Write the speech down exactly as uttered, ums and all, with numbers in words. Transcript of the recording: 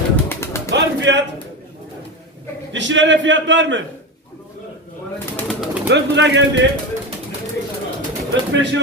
Var mı fiyat? Dişilere fiyat var mı? kırk lira geldi. kırk beşi.